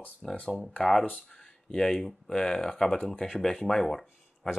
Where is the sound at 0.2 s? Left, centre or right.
Centre.